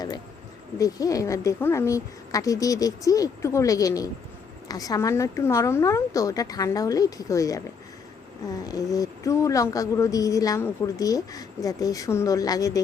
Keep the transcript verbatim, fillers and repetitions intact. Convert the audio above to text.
যাবে। দেখে এবার দেখুন আমি কাঠি দিয়ে দেখছি একটুকু লেগে নেই, আর সামান্য একটু নরম নরম তো, ওটা ঠান্ডা হলেই ঠিক হয়ে যাবে। এই যে একটু লঙ্কা গুঁড়ো দিয়ে দিলাম উপর দিয়ে, যাতে সুন্দর লাগে।